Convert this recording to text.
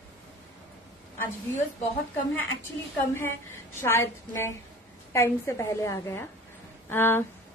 आज व्यूअर्स बहुत कम है, एक्चुअली कम है, शायद मैं टाइम से पहले आ गया।